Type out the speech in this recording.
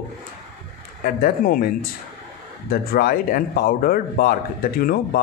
At that moment, the dried and powdered bark, that you know,